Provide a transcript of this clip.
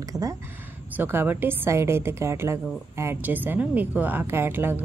కదా, సో కాబట్టి సైడ్ అయితే క్యాటలాగ్ యాడ్ చేశాను. మీకు ఆ క్యాటలాగ్.